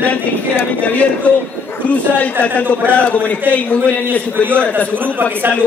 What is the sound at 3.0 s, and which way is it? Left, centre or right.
Speech, left.